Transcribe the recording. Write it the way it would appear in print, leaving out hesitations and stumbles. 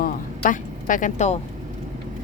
ไป ไปกันต่อ